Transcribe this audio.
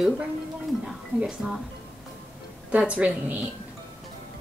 Or anything? No, I guess not. That's really neat.